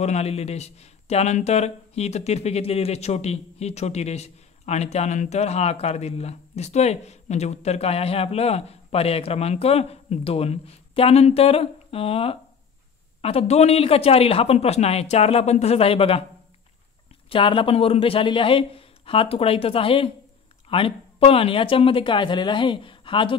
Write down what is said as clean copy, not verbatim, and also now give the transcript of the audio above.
वरून आलेली रेष, त्यानंतर ही इथं तिरपी घेतलेली रेष छोटी, ही छोटी रेष, आणि त्यानंतर हा आकार दिलेला दिसतोय. म्हणजे उत्तर काय आहे आपलं? पर्याय क्रमांक 2. त्यानंतर आता 2 येईल का 4 येईल हा पण प्रश्न आहे. 4ला पण तसंच आहे बघा, 4ला पण वरून रेष आलेली आहे, हा तुकडा इथंच आहे, आणि पण याच्यामध्ये काय झालेलं आहे, हा जो